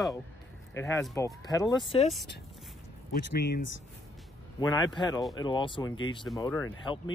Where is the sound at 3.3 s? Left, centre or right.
Left.